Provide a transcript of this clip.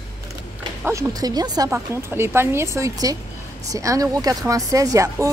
Oh, je goûterais bien ça par contre. Les palmiers feuilletés, c'est 1,96 €. Il y a